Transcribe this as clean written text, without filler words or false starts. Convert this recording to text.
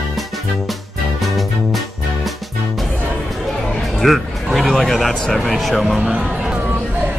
Yeah. We're gonna do like a That 70s Show moment.